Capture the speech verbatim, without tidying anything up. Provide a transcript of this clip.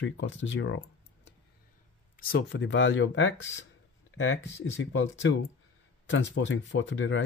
Equals to zero. So for the value of x, x is equal to transposing four to the right.